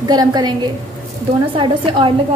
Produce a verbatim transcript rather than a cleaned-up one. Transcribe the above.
गरम करेंगे। दोनों साइडों से ऑयल लगा।